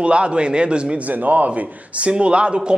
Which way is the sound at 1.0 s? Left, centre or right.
Right.